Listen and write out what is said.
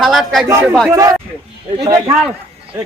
খাল আটকাই দিছে ভাই। এই খাল।